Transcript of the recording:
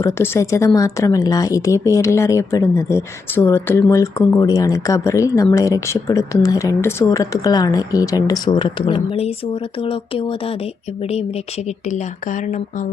സൂറത്തു സജദ മാത്രമല്ല, ഇതേ പേരിൽ അറിയപ്പെടുന്നത് സൂറത്തുൽ മുൽക്കും കൂടിയാണ്. ഖബറിൽ നമ്മളെ രക്ഷപ്പെടുത്തുന്ന രണ്ട് സൂറത്തുകളാണ് ഈ രണ്ട് സൂറത്തുകളും. നമ്മൾ ഈ സൂറത്തുകളൊക്കെ ഓതാതെ എവിടെയും രക്ഷ കിട്ടില്ല. കാരണം.